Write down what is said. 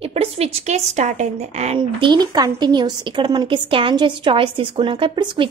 ఇప్పుడు switch case start అయింది. And దీని కంటిన్యూస్ ఇక్కడ మనకి స్కాన్ చేసి చాయిస్ తీసుకున్నాక ఇప్పుడు స్విచ్.